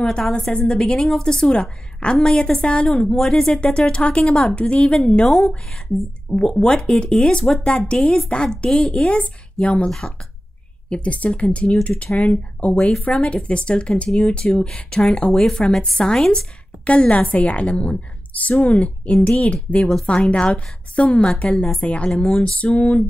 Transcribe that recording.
Wa ta'ala says in the beginning of the surah, Amma yatasaalun, what is it that they're talking about? Do they even know what it is, what that day is? That day is Yawm al-Haqq. If they still continue to turn away from it, if they still continue to turn away from its signs, kalla saya'lamun. Soon, indeed, they will find out. Thumma kalla saya'lamun. Soon,